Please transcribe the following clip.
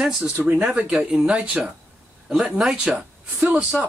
Senses to renavigate in nature and let nature fill us up.